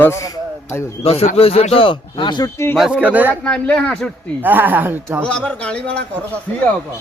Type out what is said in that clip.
দর্শক রয়েছে তো মাঝখানে। নামলে হাঁসুটি। আবার গাড়ি ভাড়া খরচ আছে।